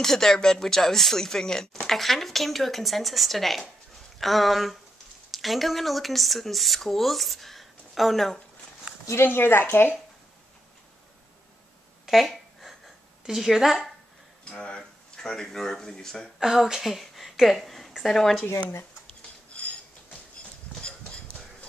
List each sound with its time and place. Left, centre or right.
0.0 s speech: centre
9.2 s speech: left
12.1 s a sound: centre
13.2 s speech: centre
14.8 s speech: centre
16.3 s a woman's voice: centre
20.8 s a sound: left